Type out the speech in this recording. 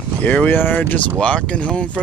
Here we are just walking home from